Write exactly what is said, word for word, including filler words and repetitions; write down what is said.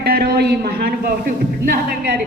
ఈ మహానుభావుడు గురునాథం గారి.